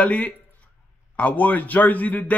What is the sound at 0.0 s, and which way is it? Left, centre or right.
A man's voice, left.